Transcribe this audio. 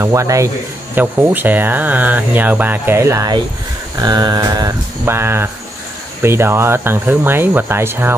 Qua đây Châu Phú sẽ nhờ bà kể lại bà bị đọa ở tầng thứ mấy và tại sao.